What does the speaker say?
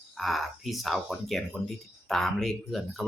พี่สาวขอนแก่นคนที่ติดตามเลขเพื่อนนะครับ